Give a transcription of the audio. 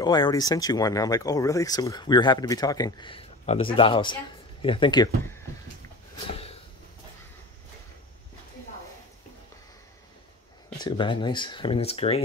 Oh, I already sent you one. I'm like, oh, really? So we were happy to be talking. This is the house. Yeah, thank you. Not too bad. Nice. I mean, it's green.